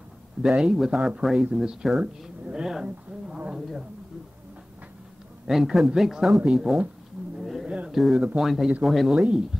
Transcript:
day with our praise in this church. Amen. And convict some people to the point they just go ahead and leave.